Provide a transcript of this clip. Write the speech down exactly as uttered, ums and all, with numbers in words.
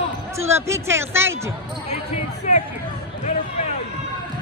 To the pigtail, Sage. eighteen seconds. Let her foul you.